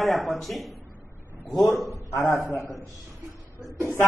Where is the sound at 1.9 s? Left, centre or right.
Left.